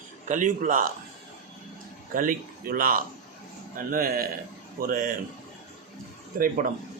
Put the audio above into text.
கலிகுலான்னு ஒரு திரைப்படம்.